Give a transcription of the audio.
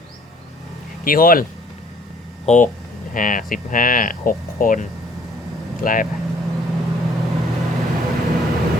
กี่คน 6 5 15 6 คน ไล่ไป